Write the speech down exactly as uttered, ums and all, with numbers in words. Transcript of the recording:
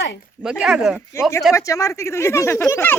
बघ की अगं. एक एक बच्चा मारते की तुझी.